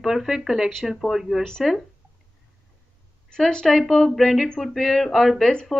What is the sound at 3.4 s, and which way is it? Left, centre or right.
Speech, centre.